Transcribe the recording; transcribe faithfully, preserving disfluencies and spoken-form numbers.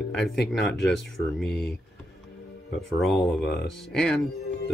I think not just for me, but for all of us, and the